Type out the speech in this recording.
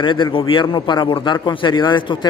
Del gobierno para abordar con seriedad estos temas.